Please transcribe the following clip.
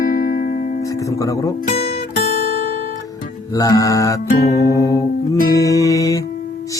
새끼손가락으로 라, 도, 미,